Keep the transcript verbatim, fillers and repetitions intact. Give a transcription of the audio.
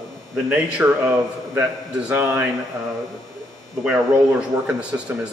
The nature of that design, uh, the way our rollers work in the system is